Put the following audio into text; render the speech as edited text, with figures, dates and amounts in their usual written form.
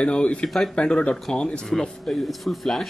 If you type pandora.com, it's full flash.